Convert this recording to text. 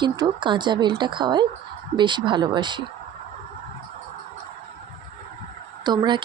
কিন্তু কাঁচা বেলটা খাওয়াই বেশি ভালোবাসি। তোমরা।